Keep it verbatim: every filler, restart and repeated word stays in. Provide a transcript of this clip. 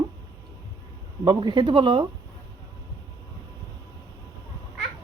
বাবুকে খেতে বলো।